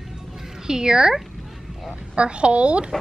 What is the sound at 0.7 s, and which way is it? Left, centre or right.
Speech, right.